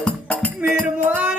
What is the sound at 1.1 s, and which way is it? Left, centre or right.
Music, centre.